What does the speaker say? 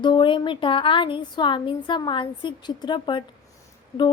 डोळे मिटा आणि स्वामींचा मानसिक चित्रपट.